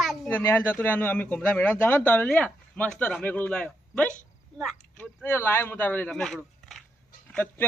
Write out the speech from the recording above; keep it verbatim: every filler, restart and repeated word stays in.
એટલે નેહાલ જતું રહેવાનું. અમે કુમરા મેળા જાવ ને તારે લ્યા મસ્ત રમેકડું લાયો. બસ. ના. હું તો લાયો, હું તારો રમેકડું.